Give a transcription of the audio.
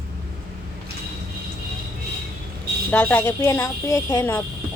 ডালটা আগে পিয়ে নাও, পিয়ে খেয়ে নাও।